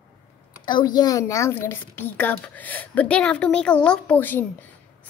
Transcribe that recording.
Oh yeah, now I'm gonna speak up. But then I have to make a love potion.